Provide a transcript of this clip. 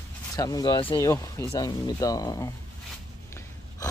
참고하세요. 이상입니다.